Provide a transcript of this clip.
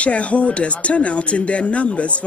Shareholders turn out in their numbers.